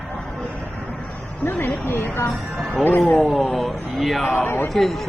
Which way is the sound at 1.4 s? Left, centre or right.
Left.